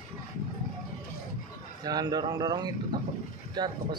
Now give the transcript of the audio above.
Jangan dorong-dorong itu, takut jatuh.